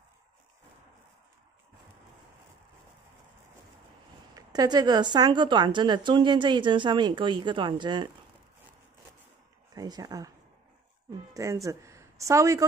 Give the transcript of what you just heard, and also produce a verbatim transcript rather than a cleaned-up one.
在这个三个短针的中间这一针上面勾一个短针，看一下啊，嗯，这样子稍微勾。